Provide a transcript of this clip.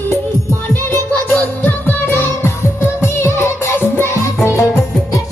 মনে রেখো, যুদ্ধ করে রক্ত দিয়ে দেশ পেয়েছি।